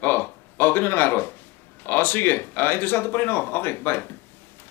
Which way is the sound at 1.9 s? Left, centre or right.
Left.